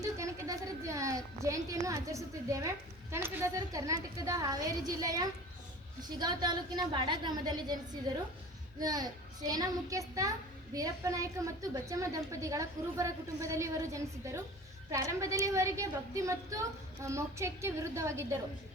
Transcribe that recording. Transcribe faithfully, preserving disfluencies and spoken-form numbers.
ಇಂದು ಕನಕದಾಸರ ಜ- ಜಯಂತಿಯನ್ನು ಆಚರಿಸುತ್ತಿದ್ದೇವೆ. ಕನಕದಾಸರು ಕರ್ನಾಟಕದ ಹಾವೇರಿ ಜಿಲ್ಲೆಯ ಶಿಗ್ಗಾಂವ್ ತಾಲೂಕಿನ ಬಾಡ ಗ್ರಾಮದಲ್ಲಿ ಜನಿಸಿದರು. ಆ, ಸೇನಾ ಮುಖ್ಯಸ್ಥ ವೀರಪ್ಪ ನಾಯಕ ಮತ್ತು ಬಚ್ಚಮ್ಮ ದಂಪತಿಗಳ ಕುರುಬರ ಕುಟುಂಬದಲ್ಲಿ ಇವರು ಜನಿಸಿದರು. ಪ್ರಾರಂಭದಲ್ಲಿ ಇವರಿಗೆ ಭಕ್ತಿ ಮತ್ತು ಆ, ಮೋಕ್ಷಕ್ಕೆ ವಿರುದ್ಧವಾಗಿದ್ದರು.